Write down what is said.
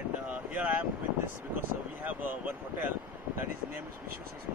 And here I am with this because we have one hotel that is name is Vishwa.